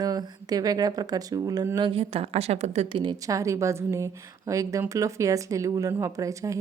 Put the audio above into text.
ते वेगळ्या प्रकारची उलन न घेता अशा पद्धतीने चारही बाजूने एकदम फ्लफी असलेली उलन वापरायची आहे.